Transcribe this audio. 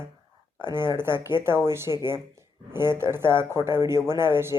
અને અડધા કહેતા હોય છે કે હેત અડધા ખોટા વીડિયો બનાવે છે.